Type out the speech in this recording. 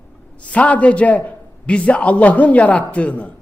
Sadece bizi Allah'ın yarattığını,